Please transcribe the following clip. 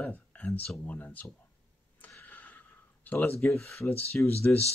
that, and so on and so on. So let's use this